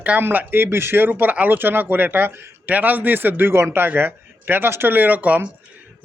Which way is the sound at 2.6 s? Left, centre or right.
Right.